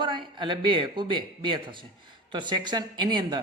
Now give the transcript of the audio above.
એટલે બે એકુ બે, બે થશે. તો સેક્શન એની અંદર.